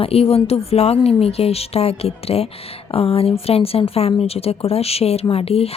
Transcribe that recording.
ಈ ಒಂದು ವ್ಲಾಗ್ ನಿಮಗೆ ಇಷ್ಟ ಆಗಿದ್ದರೆ ನಿಮ್ಮ friends and family ಜೊತೆ ಕೂಡ ಶೇರ್ ಮಾಡಿ.